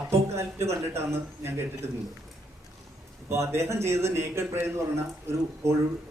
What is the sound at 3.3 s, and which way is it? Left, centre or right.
A man's voice, right.